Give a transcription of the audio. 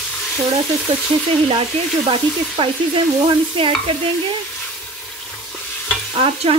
थोड़ा सा इसको अच्छे से हिला के जो बाकी के स्पाइसेस हैं वो हम इसमें ऐड कर देंगे। आप चाहें।